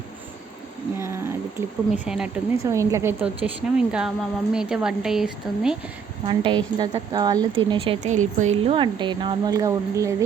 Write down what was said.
అది clip miss అయినట్టుంది. So ఇంట్లోకైతే వచ్చేసినాం. ఇంకా మా మమ్మీ అయితే వంట చేస్తుంది. వంట చేసిన తర్వాత వాళ్ళు తినేసి అయితే వెళ్ళిపోయిళ్ళు. అంటే నార్మల్గా ఉండలేదు.